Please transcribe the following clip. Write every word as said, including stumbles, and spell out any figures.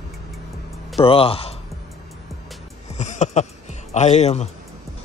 Bruh. I am.